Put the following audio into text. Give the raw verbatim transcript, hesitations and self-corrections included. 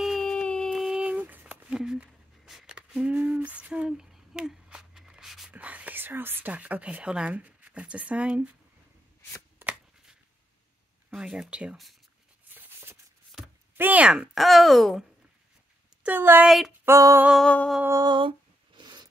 These are all stuck. Okay, hold on. That's a sign. Oh, I grabbed two. Bam! Oh! Delightful!